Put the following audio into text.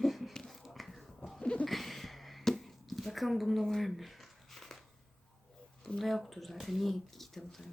Bakalım bunda var mı? Bunda yoktur zaten. Niye kitabı?